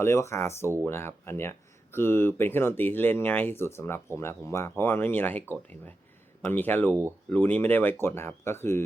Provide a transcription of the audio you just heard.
เรียกว่าคาซูนะครับ อันเนี้ยคือเป็นเครื่องดนตรีที่เล่นง่ายที่สุดสำหรับผมนะผมว่าเพราะมันไม่มีอะไรให้กดเห็นไหมมันมีแค่รูรูนี้ไม่ได้ไว้กดนะครับ ก็คือ